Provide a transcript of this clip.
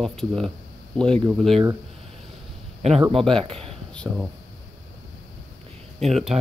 Off to the leg over there, and I hurt my back, so ended up tying.